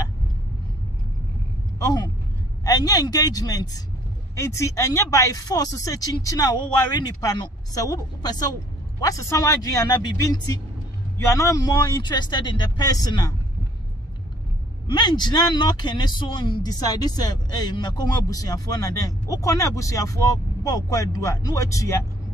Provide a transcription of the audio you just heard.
Ɔho ɛnyɛ engagement nti ɛnyɛ by force sɛ kyinkyin a woware nipa no. Sɛ wopɛ sɛ wasesa w'adwene anaa biribi nti you are not more interested in the person a, mɛngyina knocking ne so decide sɛ, "Ɛy, mɛkɔ ho abusuafoɔ." Na dɛn wokɔ na abusuafoɔ bɔ kɔ adu a na watua.